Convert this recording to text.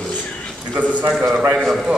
Because it's like writing a book.